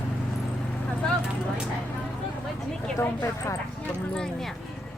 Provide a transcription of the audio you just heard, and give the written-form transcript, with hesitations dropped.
ก็ต้มไปผัดบำรุง